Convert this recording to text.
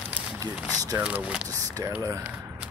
Getting stellar with the Stella.